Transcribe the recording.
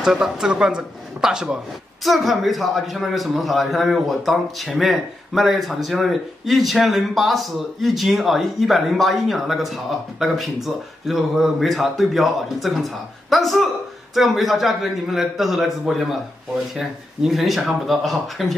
这个罐子大些吧？这款莓茶啊，就相当于什么茶呢？相当于我当前面卖了一场，就相当于1080一斤啊，108一两的那个茶啊，那个品质，就是和莓茶对标啊，就这款茶。但是这个莓茶价格，你们来到时候来直播间嘛，我的天，你肯定想象不到啊，很。